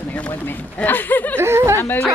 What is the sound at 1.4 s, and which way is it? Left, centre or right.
Speech, right.